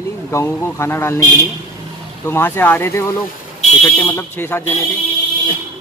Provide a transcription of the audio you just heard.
गाँव को खाना डालने के लिए, तो वहाँ से आ रहे थे वो लोग इकट्ठे, मतलब 6-7 जने थे।